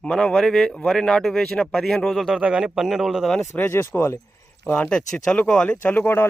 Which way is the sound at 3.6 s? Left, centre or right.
Left.